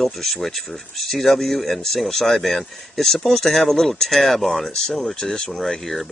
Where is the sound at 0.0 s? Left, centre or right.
Centre.